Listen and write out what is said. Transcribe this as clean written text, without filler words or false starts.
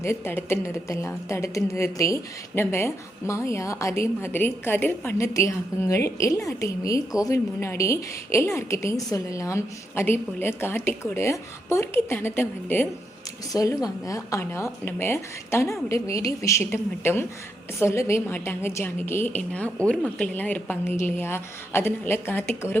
தடுத்து நிறுத்தலாம். தடுத்து நிறுத்தி நம்ம மாயா அதே மாதிரி கதிர் பண்ண தியாகங்கள் எல்லாத்தையுமே கோவில் முன்னாடி எல்லார்கிட்டையும் சொல்லலாம். அதே போல் கார்த்திக்கோட பொறுக்கித்தனத்தை வந்து சொல்லுவாங்க. ஆனால் நம்ம தனாவோட வீடியோ விஷயத்தை மட்டும் சொல்லவே மாட்டாங்க ஜானகி. ஏன்னா ஊர் மக்கள் எல்லாம் இருப்பாங்க இல்லையா, அதனால கார்த்திக் ஒரு